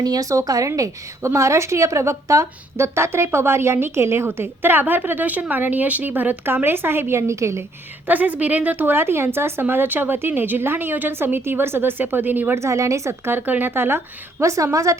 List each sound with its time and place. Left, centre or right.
0.0 s speech: right
0.8 s a woman's voice: right
4.3 s a woman's voice: right
8.0 s a woman's voice: right
12.5 s a woman's voice: right
14.4 s a woman's voice: right